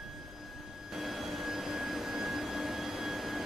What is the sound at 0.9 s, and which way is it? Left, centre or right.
Vacuum cleaner, centre.